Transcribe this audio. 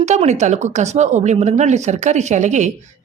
ಚಿಂತಾಮಣಿ ತಾಲೂಕು ಕಸಬಾ ಹೋಬಳಿ ಮುನಗನಹಳ್ಳಿ ಸರ್ಕಾರಿ ಶಾಲೆಗೆ.